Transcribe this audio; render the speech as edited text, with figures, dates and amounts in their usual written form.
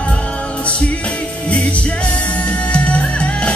放弃一切。